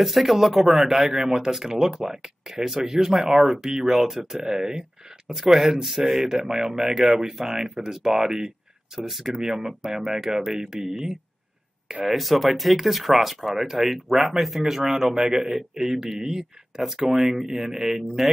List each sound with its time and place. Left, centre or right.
0.0 s speech: centre
12.1 s speech: centre